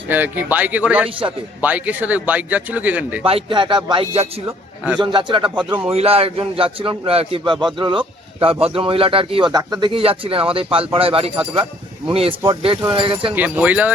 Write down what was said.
কি বাইকে করে? লরির সাথে। বাইকের সাথে বাইক যাচ্ছিল কি এখান থেকে? বাইক, একটা বাইক যাচ্ছিল, দুজন যাচ্ছিল, একটা ভদ্র মহিলা আর একজন যাচ্ছিল আর কি ভদ্রলোক। তা ভদ্র মহিলাটা আর কি ডাক্তার দেখেই যাচ্ছিলেন, আমাদের পালপাড়ায় বাড়ি খাতুরার। উনি স্পট ডেট হয়ে গেছেন। কে মহিলা?